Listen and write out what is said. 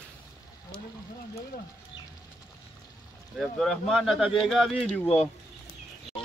عبدالرحمن نه ته بیګا ویلي وو.